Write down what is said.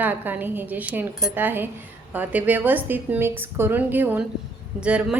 राख आणि हे जे शेणखत आहे ते व्यवस्थित मिक्स करून घेऊन जर.